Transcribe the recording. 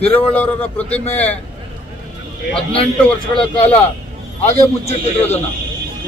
ತಿರುವಳ್ಳುವರರ ಪ್ರತಿಮೆ 18 ವರ್ಷಗಳ ಕಾಲ ಹಾಗೆ ಮುಚ್ಚಿಟ್ಟಿದ್ರು ಅದನ್ನ.